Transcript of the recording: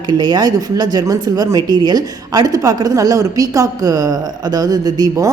இல்லையா, இது ஃபுல்லாக German silver material. அடுத்து பார்க்குறது நல்ல ஒரு பீகாக், அதாவது இந்த தீபம்.